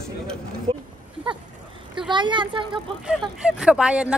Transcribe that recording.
Kabayan, saan ka po? Kabayan na.